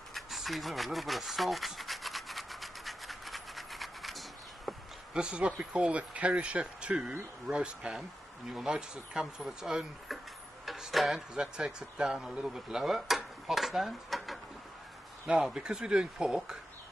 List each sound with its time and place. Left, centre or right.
0.1 s rub: centre
5.1 s speech: centre
8.5 s speech: centre
10.6 s a sound: centre
11.1 s speech: centre
15.4 s speech: centre